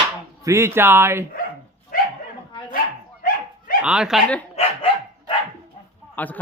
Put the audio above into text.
ฟรีจ่าย เอาคันดิ เอา